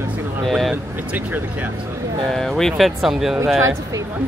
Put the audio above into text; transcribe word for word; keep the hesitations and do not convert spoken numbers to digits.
I've seen a lot Yeah. of women, they take care of the cats. So. Yeah, we fed some the other day. We tried to feed one.